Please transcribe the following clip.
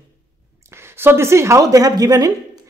So this is how they have given in.